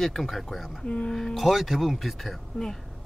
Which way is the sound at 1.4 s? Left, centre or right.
Centre.